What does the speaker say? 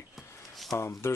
There's